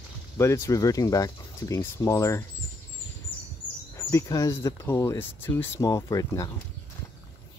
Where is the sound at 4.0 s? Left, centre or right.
Centre.